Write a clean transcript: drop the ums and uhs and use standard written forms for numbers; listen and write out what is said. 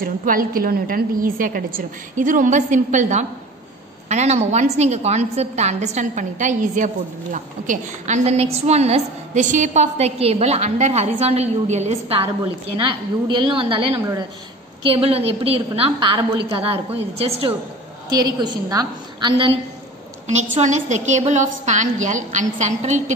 12 kilo Newton ஈஸியாக கிடச்சிரும். இது ரொம்ப சிம்பிள் தான். ஆனால் நம்ம ஒன்ஸ் நீங்கள் கான்செப்ட் அண்டர்ஸ்டாண்ட் பண்ணிட்டா ஈஸியாக போட்டுடலாம். Okay, and the next one is the shape of the cable under horizontal UDL is parabolic. ஏன்னா யூடிஎல்னு வந்தாலே நம்மளோட கேபிள் வந்து எப்படி இருக்குன்னா பேரபோலிக்காக தான் இருக்கும். இது just theory question தான். And then next one is the cable of span L and central tip.